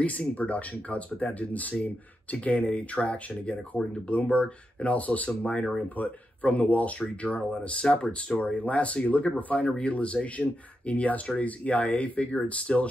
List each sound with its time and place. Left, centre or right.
0.0 s speech: left